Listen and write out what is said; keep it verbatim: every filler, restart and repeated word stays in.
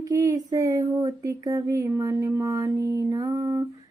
की से होती कभी मनमानी ना।